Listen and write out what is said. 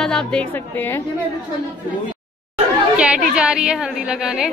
आप देख सकते हैं कैटी जा रही है हल्दी लगाने।